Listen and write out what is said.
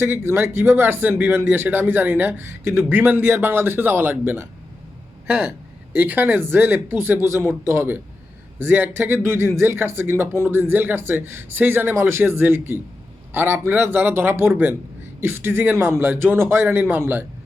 থেকে মানে কীভাবে আসছেন বিমান দিয়ে সেটা আমি জানি না, কিন্তু বিমান দিয়ে আর বাংলাদেশে যাওয়া লাগবে না। হ্যাঁ, এখানে জেলে পুষে পুষে মরতে হবে। যে 1 থেকে 2 দিন জেল খাটছে কিংবা 15 দিন জেল খাটছে, সেই জানে মালয়েশিয়ার জেল কি। আর আপনারা যারা ধরা পড়বেন ইফটিজিংয়ের মামলায়, যৌন হয়রানির মামলায়,